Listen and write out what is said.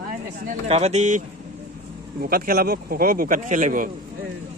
কাবাডী বোকাত খেলাব, খো খো বোকাত খেলিব।